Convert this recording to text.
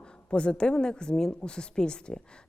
Позитивних змін у суспільстві.